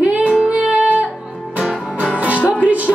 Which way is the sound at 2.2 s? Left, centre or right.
Right.